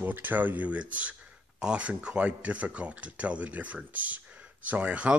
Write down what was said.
Will tell you it's often quite difficult to tell the difference. So I hung